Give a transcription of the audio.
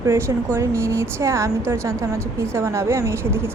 Preparation করে নিয়ে নিয়েছে। আমি তো আর জানতাম না যে পিৎজা বানাবে। আমি এসে দেখি।